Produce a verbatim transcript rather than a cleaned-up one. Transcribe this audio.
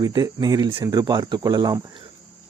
விட்டு நேரில் சென்று பார்த்து கொள்ளலாம்.